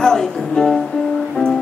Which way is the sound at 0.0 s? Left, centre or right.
Centre.